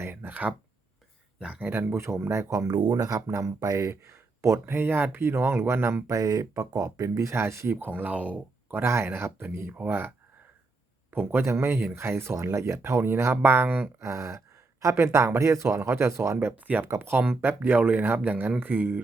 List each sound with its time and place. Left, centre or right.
0.0 s speech: right
1.6 s speech: right
2.0 s speech: right
2.6 s speech: right
6.1 s speech: right
7.7 s speech: right
8.8 s speech: right
11.1 s speech: right
14.0 s gasp: right
14.9 s speech: right
16.4 s speech: right